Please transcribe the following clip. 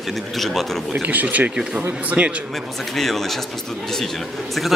Не дуже багато роботи. Які ще ячейки відкрили? Ні, Ми позаклеювали, зараз просто дійсно. Секретар.